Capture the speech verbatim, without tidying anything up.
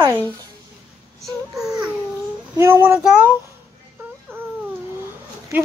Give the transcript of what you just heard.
You don't want to go? You